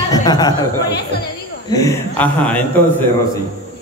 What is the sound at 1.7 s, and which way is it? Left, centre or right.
Speech, centre.